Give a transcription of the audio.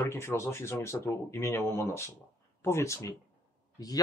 Historykiem filozofii z Uniwersytetu imienia Łomonosowa. Powiedz mi,